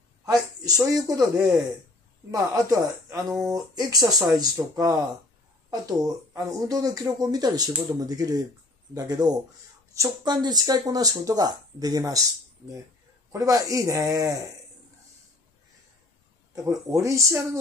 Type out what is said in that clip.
はい、そういうことで、まあ、あとは、エクササイズとか、あと、運動の記録を見たりすることもできるんだけど、直感で使いこなすことができます。ね。これはいいね。これオリジナルの